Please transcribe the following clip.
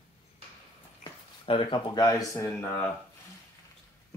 I had a couple guys in.